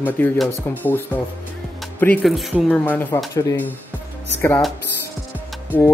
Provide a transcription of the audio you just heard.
Materials composed of pre-consumer manufacturing scraps.